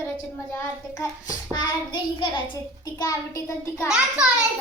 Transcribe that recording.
करायचे, माझ्या अर्धे खा अर्धे ही करायचे, ती काय आवडते तर ती काय.